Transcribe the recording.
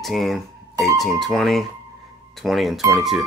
18, 18, 20, 20, and 22.